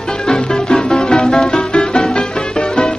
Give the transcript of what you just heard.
(no speech)